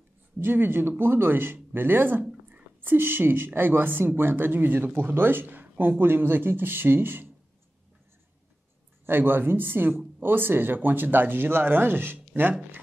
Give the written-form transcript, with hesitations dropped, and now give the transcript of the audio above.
Dividido por 2, beleza? Se x é igual a 50 dividido por 2, concluímos aqui que x é igual a 25, ou seja, a quantidade de laranjas, né?